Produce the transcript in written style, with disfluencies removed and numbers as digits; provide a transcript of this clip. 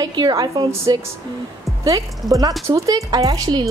Like your iPhone 6 thick, but not too thick. I actually